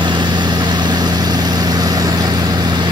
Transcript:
(no speech)